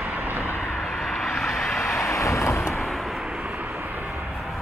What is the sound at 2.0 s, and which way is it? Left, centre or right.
Vehicle, left.